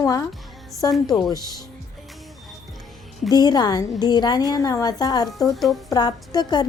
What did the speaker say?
किंवा संतोष. धीरान. धीरान या नावाचा अर्थ होतो प्राप्त.